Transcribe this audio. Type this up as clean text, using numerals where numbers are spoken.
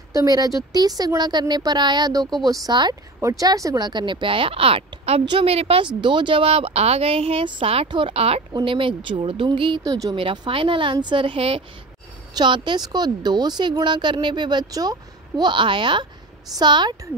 तो मेरा जो 30 से गुणा करने पर आया 2 को वो 60 और 4 से गुणा करने पे आया 8। अब जो मेरे पास दो जवाब आ गए हैं 60 और 8, उन्हें मैं जोड़ दूंगी। तो जो मेरा फाइनल आंसर है 34 को 2 से गुणा करने पे बच्चों वो आया 60।